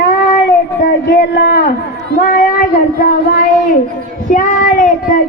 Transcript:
शाळेत गेला माया घरचा बाई शाळेत.